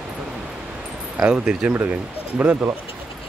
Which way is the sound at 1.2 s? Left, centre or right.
Centre.